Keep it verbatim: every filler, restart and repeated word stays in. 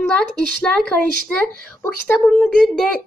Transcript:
İşler karıştı. Bu kitabın bugün de.